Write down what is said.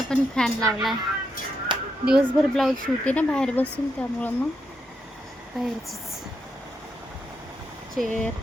पण फॅन लावलाय. दिवसभर ब्लाऊज शिवते ना बाहेर बसून, त्यामुळं मग बाहेरच चेअर.